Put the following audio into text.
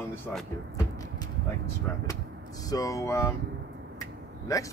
On the side here, I can strap it. So next.